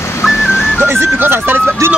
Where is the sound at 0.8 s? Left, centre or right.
Right.